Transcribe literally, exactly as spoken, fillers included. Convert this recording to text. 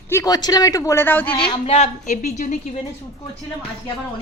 কি করছিলাম একটু বলে দাও দিদি। হ্যাঁ, আমরা এবির জন্য কিউএনএ শুট করছিলাম। আজকে আবার।